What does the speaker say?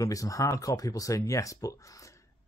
Going to be some hardcore people saying yes, but